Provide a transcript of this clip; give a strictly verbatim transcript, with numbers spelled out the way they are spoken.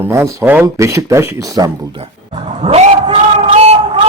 Hall, Beşiktaş, İstanbul'da.